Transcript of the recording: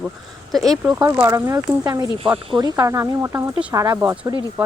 তো এই প্রখর গরমেও কিন্তু আমি রিপোর্ট করি, কারণ আমি মোটামুটি সারা বছরই রিপোর্ট।